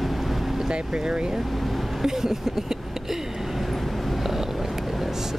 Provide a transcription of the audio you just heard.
The diaper area. Oh my goodness.